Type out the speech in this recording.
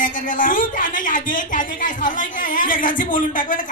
तू त्यानं यादे त्यादे काय चाललाय काय ह्या? एकदाची बोलून टाकू ना.